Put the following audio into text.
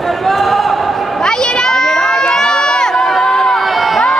Vai, Gerard!